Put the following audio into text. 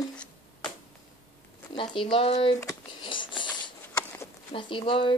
Matthew Lowe. Matthew Lowe.